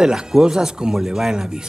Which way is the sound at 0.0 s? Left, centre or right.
Centre.